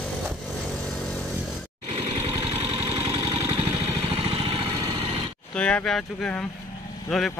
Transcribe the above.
तो यहाँ पे आ चुके हैं हम।